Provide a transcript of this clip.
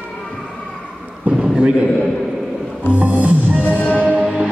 Here we go.